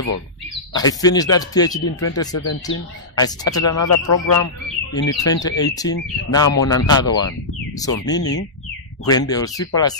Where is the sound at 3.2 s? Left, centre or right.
Centre.